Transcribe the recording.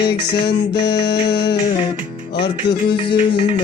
Sen de artık üzülme.